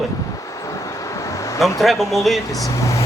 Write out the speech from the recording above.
Нам треба молитися.